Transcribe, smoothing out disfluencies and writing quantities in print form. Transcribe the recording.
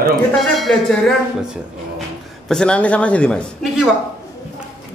Kita saya belajaran. Belajar. Pesenannya sama sini, Mas? Niki, Pak.